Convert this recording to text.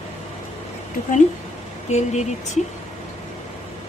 একটুখানি তেল দিয়ে দিচ্ছি।